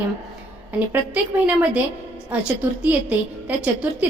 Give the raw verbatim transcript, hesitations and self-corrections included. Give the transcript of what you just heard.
आणि प्रत्येक महिन्यामध्ये चतुर्थी येते, त्या चतुर्थी.